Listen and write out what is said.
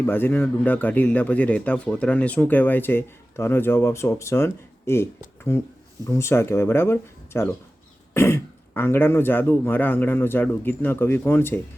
બાજરીના ડુંડા કાઢી લીધા પછી રહેતા ફોતરાને શું કહેવાય છે? તો આનો જવાબ આપશો ઓપ્શન એ, ઢૂંસા કહેવાય, બરાબર. ચાલો, આંગણાનો જાદુ મારા આંગણાનો જાદુ ગીતના કવિ કોણ છે?